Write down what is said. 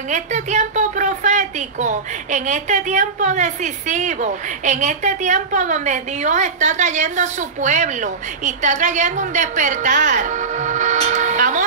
En este tiempo profético, en este tiempo decisivo, en este tiempo donde Dios está trayendo a su pueblo y está trayendo un despertar. Vamos.